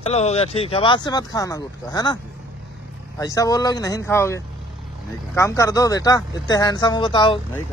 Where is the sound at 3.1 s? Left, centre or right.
Centre.